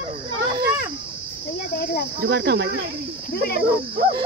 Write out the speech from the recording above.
भैया देख लो। जुगाड़ कहाँ हमारी?